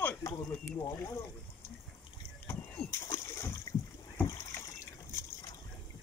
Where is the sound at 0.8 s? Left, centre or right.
Left.